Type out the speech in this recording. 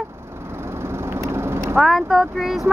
1, 2, 3, smile.